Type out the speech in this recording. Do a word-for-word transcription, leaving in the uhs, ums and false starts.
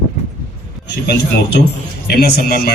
પંચ મોરચો, એમના સન્માન માટે.